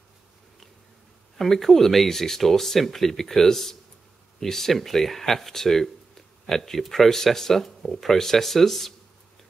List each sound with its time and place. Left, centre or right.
1.4 s speech: centre